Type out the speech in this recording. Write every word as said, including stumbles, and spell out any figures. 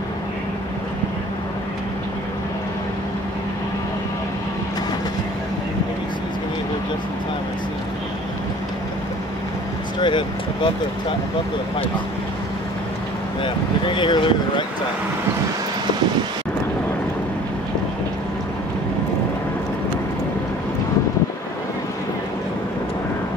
A B C is gonna get here just in time, I see. Straight ahead, above the top, above the pipes. Yeah, they're gonna get here literally right in time.